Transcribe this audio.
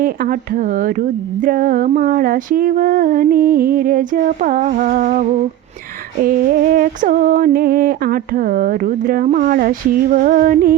8 રુદ્રમાળા શિવની રે જપાવો. 108 રુદ્રમાળા શિવની.